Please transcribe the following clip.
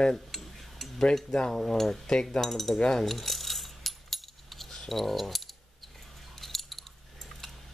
Breakdown or takedown of the gun. So.